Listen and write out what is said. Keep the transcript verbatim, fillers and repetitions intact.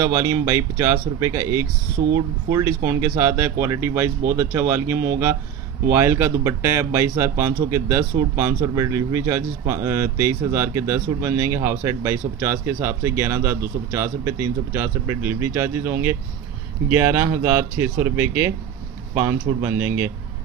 Volume by पचास रुपये का एक suit full discount के साथ है। क्वालिटी वाइज बहुत अच्छा वॉल्यूम होगा। वायल का दुपट्टा है। बाईस हज़ार पाँच सौ के दस सूट, पाँच सौ रुपये डिलीवरी चार्जेस, तेईस हज़ार के दस सूट बन जाएंगे। हाफ साइड बाईस सौ पचास के हिसाब से ग्यारह हज़ार दो सौ पचास रुपये, तीन सौ पचास रुपये डिलीवरी चार्जेस होंगे। ग्यारह हज़ार छः सौ रुपये के पाँच सूट बन जाएंगे।